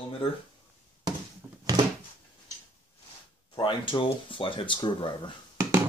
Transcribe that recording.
Millimeter, prying tool, flathead screwdriver.